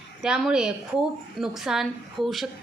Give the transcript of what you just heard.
त्यामुळे खूप नुकसान होऊ शकते.